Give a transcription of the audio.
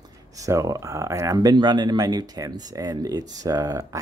So and I've been running in my new tents, and it's I